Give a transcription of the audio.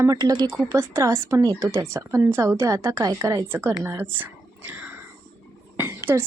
म्हटलं की खूपच त्रास पण येतो त्याचा, पण जाऊ दे आता काय करायचं, करणारच. तर.